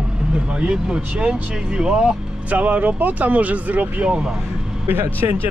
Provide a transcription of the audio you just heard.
Kurwa, jedno cięcie i o, cała robota może zrobiona. Ja cięcie.